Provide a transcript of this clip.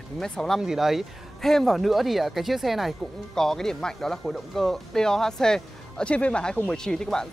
1m65 gì đấy. Thêm vào nữa thì cái chiếc xe này cũng có cái điểm mạnh đó là khối động cơ DOHC. Ở trên phiên bản 2019 thì các bạn.